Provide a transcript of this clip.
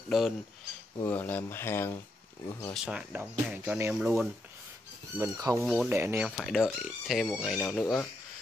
Đơn, vừa làm hàng vừa soạn đóng hàng cho anh em luôn. Mình không muốn để anh em phải đợi thêm một ngày nào nữa.